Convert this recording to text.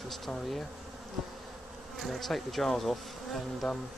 This time of year. I'm going to take the jars off and